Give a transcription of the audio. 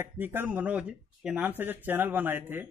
Technical Manoj के नाम से जो चैनल बनाए थे।